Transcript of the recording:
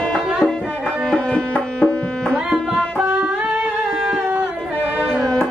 माया बापा.